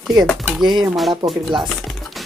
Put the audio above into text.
ठीक है, ये है हमारा पॉकेट ग्लास।